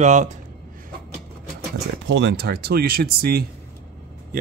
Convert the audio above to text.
Out. As I pull the entire tool, you should see,